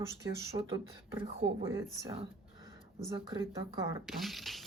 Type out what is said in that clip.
Трошки, що тут приховується? Закрита карта.